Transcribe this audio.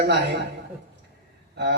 नाही.